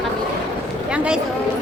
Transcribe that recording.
Yan guys, oh.